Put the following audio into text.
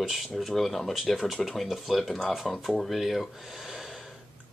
Which there's really not much difference between the flip and the iPhone 4 video.